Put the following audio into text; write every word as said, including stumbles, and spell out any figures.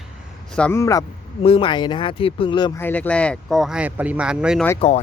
สำหรับมือใหม่นะฮะที่เพิ่งเริ่มให้แรก ๆ ก็ให้ปริมาณน้อยๆก่อน